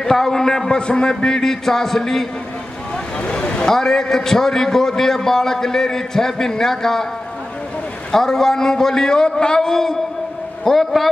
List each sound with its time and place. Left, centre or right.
0.0 s a man's voice: centre
3.3 s a sound: left
3.6 s a man's voice: centre
8.1 s a man's voice: centre